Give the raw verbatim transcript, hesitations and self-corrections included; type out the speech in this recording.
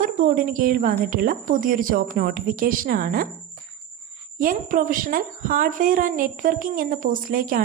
ബോർഡിന് കീഴിൽ വന്നിട്ടുള്ള പുതിയൊരു job നോട്ടിഫിക്കേഷനാണ്. Young Professional Hardware and Networking എന്ന പോസ്റ്റിലേക്കാണ്.